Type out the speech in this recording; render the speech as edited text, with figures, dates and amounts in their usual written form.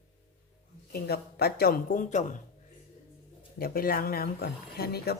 กินกับปลาจ่มกุ้งจ่ม เดี๋ยวไปล้างน้ำก่อน แค่นี้ก็